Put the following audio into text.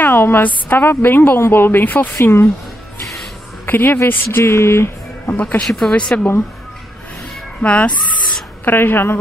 Mas tava bem bom o bolo, bem fofinho. Queria ver esse de abacaxi pra ver se é bom. Mas pra já não.